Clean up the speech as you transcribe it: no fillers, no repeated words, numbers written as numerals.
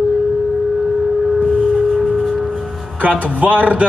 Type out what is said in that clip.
Kad vardą.